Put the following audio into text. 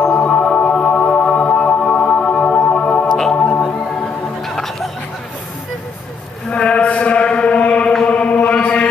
Et saeculum.